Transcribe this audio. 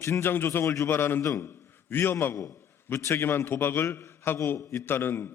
긴장 조성을 유발하는 등 위험하고 무책임한 도박을 하고 있다는.